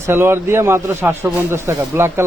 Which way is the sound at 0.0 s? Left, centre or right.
Centre.